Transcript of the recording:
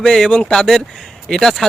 এবং তাদের এটা।